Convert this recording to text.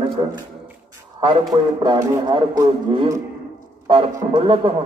ہر کوئی پرانی، ہر کوئی جیو پرپھلت۔